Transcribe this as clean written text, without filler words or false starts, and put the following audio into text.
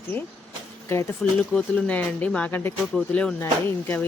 ఇక్కడైతే ఫుల్ కోతులు ఉన్నాయండి, మాకంటే ఎక్కువ కోతులే ఉన్నాయి. ఇంకా.